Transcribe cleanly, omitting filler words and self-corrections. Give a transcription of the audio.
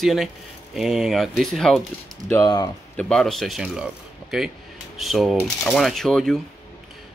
In it, and this is how the bottle section look. Okay, so I want to show you.